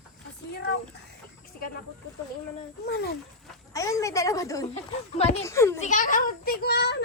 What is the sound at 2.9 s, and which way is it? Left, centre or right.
Speech, left.